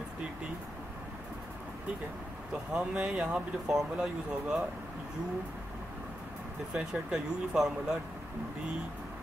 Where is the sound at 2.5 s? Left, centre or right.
Centre.